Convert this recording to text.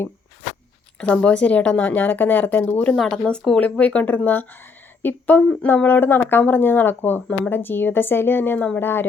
സംഭവം ശരിയാട്ടോ. ഞാനൊക്കെ നേരത്തെ എന്തോരം നടന്ന് സ്കൂളിൽ പോയിക്കൊണ്ടിരുന്ന, ഇപ്പം നമ്മളോട് നടക്കാൻ പറഞ്ഞാൽ നടക്കുമോ? നമ്മുടെ ജീവിതശൈലി തന്നെ നമ്മുടെ.